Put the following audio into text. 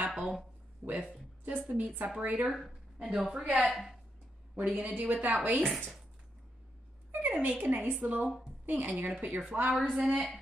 Apple with just the meat separator. And don't forget, what are you going to do with that waste? You're going to make a nice little thing, and you're going to put your flowers in it.